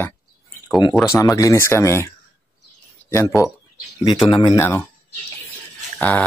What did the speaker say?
Kung oras na maglinis kami, yan po, dito namin ano,